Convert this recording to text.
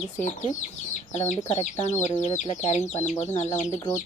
சேர்த்து அதை வந்து கரெக்டான ஒரு விதத்தில் கேரிங் பண்ணும்போது நல்லா வந்து க்ரோத்.